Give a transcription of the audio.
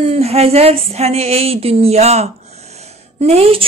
حذر سنی، ای دونیا. نه اوچون